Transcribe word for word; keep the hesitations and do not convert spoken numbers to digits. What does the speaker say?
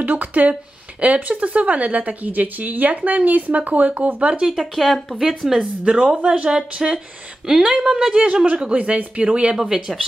Produkty przystosowane dla takich dzieci, jak najmniej smakołyków, bardziej takie, powiedzmy, zdrowe rzeczy. No i mam nadzieję, że może kogoś zainspiruje, bo wiecie,